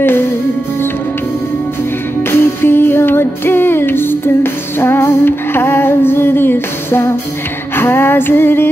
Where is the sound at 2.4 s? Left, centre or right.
Left.